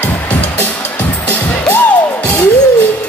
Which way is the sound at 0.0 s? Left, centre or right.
Left.